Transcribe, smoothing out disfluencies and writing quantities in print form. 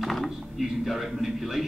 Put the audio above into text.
Tools, using direct manipulation.